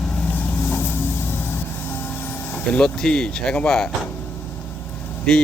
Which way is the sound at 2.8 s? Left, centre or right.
Centre.